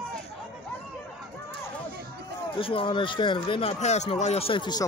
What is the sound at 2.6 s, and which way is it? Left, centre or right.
Speech, left.